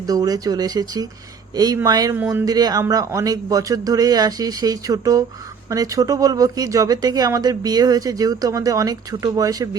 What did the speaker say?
দৌড়ে চলে এসেছি। এই মায়ের মন্দিরে আমরা অনেক বছর ধরেই আসি। সেই ছোট, মানে ছোট বলবো কি, যবে থেকে আমাদের বিয়ে হয়েছে, যেহেতু আমাদের অনেক ছোট বয়সে।